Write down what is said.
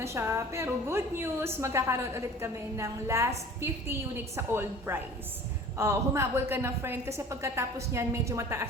Na siya. Pero good news, magkakaroon ulit kami ng last 50 units sa old price. Oh, humabol ka na, friend, kasi pagkatapos niyan, medyo mataas.